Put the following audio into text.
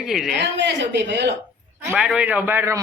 ગઈ છે. બે ભાઈ, હલો. બહાર વહી જાઓ, બહાર રમો.